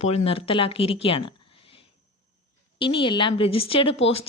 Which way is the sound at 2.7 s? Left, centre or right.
Centre.